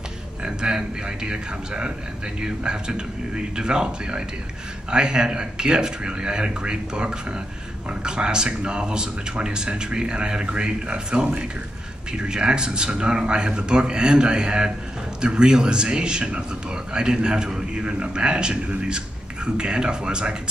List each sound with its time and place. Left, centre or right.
0.4 s a man's voice: right